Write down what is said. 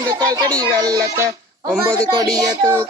கோல்கடி வெள்ளத்தை 9 கொடிய.